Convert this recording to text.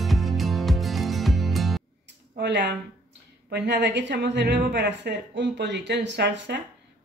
Hola, pues nada, aquí estamos de nuevo para hacer un pollito en salsa.